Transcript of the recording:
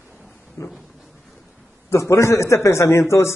¿No? Entonces, por eso este pensamiento es